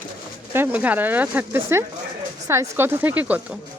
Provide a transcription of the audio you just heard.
এটা ঘাড়ারা থাকতেছে। সাইজ কত থেকে কত?